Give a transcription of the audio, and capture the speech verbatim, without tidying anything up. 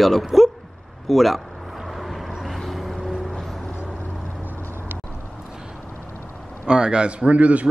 Able to whoop, pull it out. All right, guys, we're gonna do this.